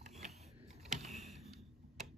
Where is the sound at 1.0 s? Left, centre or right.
Centre.